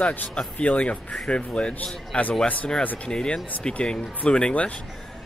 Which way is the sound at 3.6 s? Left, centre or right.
Left.